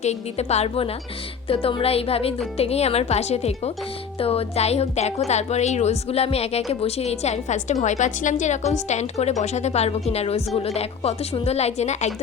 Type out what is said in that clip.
Cake দিতে পারবো না। তো তোমরা এইভাবেই দূর থেকেই আমার পাশে থেকো। তো যাই হোক দেখো, তারপর এই রোজগুলো আমি একে একে বসিয়ে দিয়েছি। আমি ফার্স্টে ভয় পাচ্ছিলাম যে এরকম স্ট্যান্ড করে বসাতে পারবো কিনা রোজগুলো। দেখো কত সুন্দর লাগছে না, একদম।